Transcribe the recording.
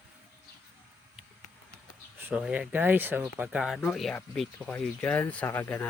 So ayan guys, so pagka ano, i-update ko kayo dyan sa kaganapan.